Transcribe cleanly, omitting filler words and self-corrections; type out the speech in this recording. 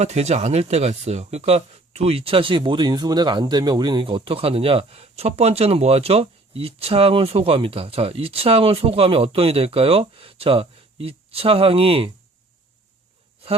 되지 않을 때가 있어요. 그러니까 두 2차식 모두 인수분해가 안 되면 우리는 이거 어떻게 하느냐? 첫 번째는 뭐 하죠? 2차항을 소거합니다. 자, 2차항을 소거하면 어떤 이 될까요? 자, 2차항이